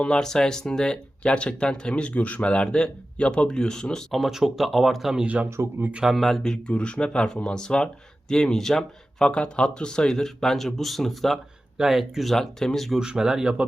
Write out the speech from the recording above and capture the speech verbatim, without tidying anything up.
Onlar sayesinde gerçekten temiz görüşmelerde yapabiliyorsunuz. Ama çok da abartamayacağım. Çok mükemmel bir görüşme performansı var diyemeyeceğim. Fakat hatırı sayılır. Bence bu sınıfta gayet güzel, temiz görüşmeler yapabiliyorsunuz.